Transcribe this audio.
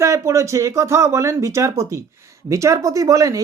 পড়েছে, একথাও বলেন বিচারপতি। বিচারপতি বলেন,